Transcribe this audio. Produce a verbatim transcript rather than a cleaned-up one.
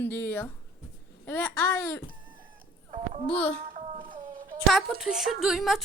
Diyor. Ve ay bu çarpı tuşu duyma.